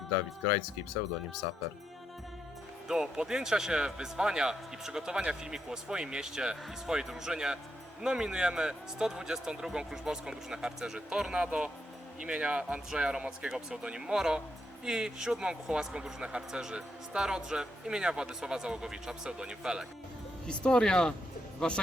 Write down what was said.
Dawid Grajcki, pseudonim Saper. Do podjęcia się wyzwania i przygotowania filmiku o swoim mieście i swojej drużynie nominujemy 122. Kluczborską Drużynę Harcerzy Tornado imienia Andrzeja Romockiego, pseudonim Moro, i 7. Głuchołaską Drużynę Harcerzy Starodrzew imienia Władysława Załogowicza, pseudonim Felek. Historia waszego